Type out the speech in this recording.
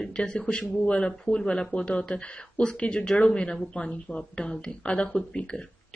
जैसे खुशबू वाला फूल वाला पौधा होता है, उसकी जो जड़ों में ना वो पानी को आप डाल दें, आधा खुद पीकर।